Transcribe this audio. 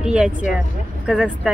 Мероприятия в Казахстане.